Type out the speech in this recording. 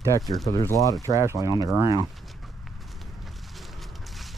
Detector, because there's a lot of trash laying on the ground.